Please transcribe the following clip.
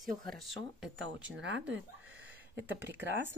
Все хорошо, это очень радует, это прекрасно.